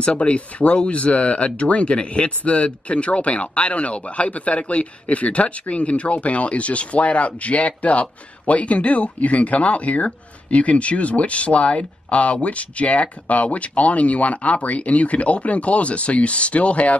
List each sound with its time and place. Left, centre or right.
0.0 s speech: left